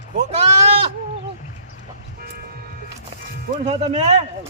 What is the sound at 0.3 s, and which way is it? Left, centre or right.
Speech, right.